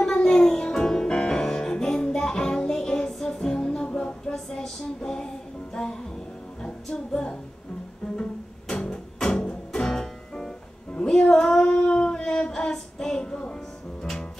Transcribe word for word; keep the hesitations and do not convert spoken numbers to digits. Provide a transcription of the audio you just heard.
Millennium, and in the alley is her funeral procession led by a tuba. We are all of us fables.